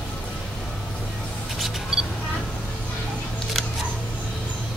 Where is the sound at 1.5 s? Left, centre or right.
Centre.